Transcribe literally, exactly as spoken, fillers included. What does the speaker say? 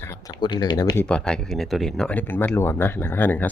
นะครับจับคู่ได้เลยนะวิธีปลอดภัยก็คือในตัวเด่นเนาะอันนี้เป็นมัดรวมนะนะครับห้าหนึ่งห้า